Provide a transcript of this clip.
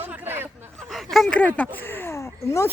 Конкретно. Ну,